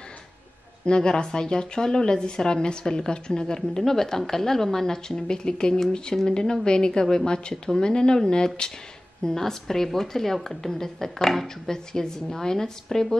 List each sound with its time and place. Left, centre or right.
0.8 s a woman's voice: left